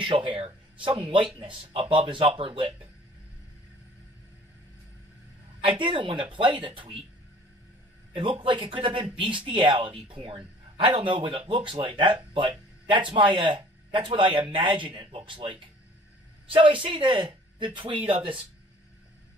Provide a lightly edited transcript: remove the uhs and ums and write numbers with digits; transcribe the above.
Hair, some whiteness above his upper lip. I didn't want to play the tweet. It looked like it could have been bestiality porn. I don't know what it looks like that, but that's what I imagine it looks like. So I see the tweet of this.